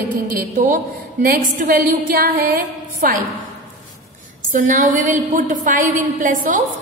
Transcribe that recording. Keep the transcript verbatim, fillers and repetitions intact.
देखेंगे तो next value क्या है? Five. So now we will put five in place of.